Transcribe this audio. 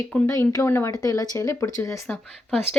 లేకుండా ఇంట్లో ఉన్న వాటితో ఎలా చేయాలో ఇప్పుడు చూసేస్తాం. ఫస్ట్.